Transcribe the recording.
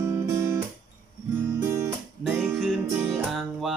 ในคืนที่อ้างว้